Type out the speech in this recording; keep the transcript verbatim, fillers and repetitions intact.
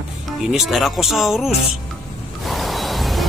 Ini Styracosaurus.